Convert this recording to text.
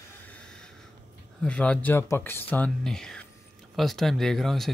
राजा Pakistani, first time देख रहा हूँ इसे।